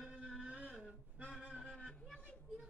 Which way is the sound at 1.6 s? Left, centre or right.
Centre.